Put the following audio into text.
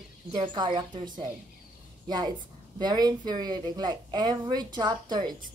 their character said. Yeah, it's very infuriating. Like every chapter, it's